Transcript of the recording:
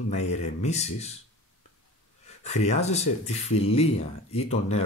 Να ηρεμήσεις, χρειάζεσαι τη φιλία ή τον